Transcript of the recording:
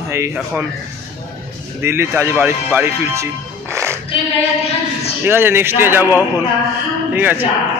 এই এখন দিল্লিতে আজ বাড়ি ফিরছি। ঠিক আছে, নেক্সট ইয়ার যাবো এখন, ঠিক আছে।